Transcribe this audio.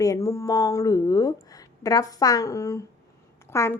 ลี่ยนมุมมองหรือ รับฟัง ความ